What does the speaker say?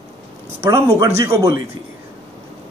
प्रणब मुखर्जी को बोली थी।